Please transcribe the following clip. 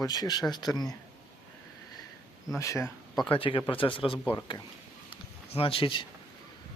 Больші шестерні. Ну, ще поки тільки процес розборки. Значить,